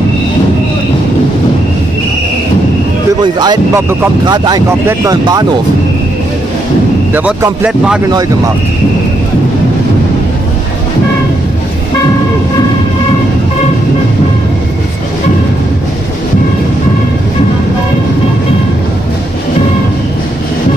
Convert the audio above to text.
Übrigens, Altenburg bekommt gerade einen komplett neuen Bahnhof. Der wird komplett nagelneu gemacht.